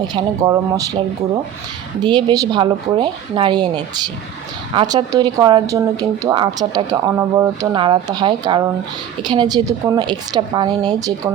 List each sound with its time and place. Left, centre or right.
0.1 s speech: centre
2.0 s speech: centre